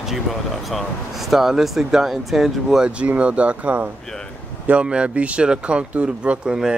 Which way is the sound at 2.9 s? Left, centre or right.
Right.